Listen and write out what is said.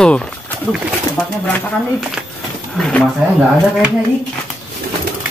Aduh, tempatnya berantakan nih. Rumah saya nggak ada kayaknya, Ik.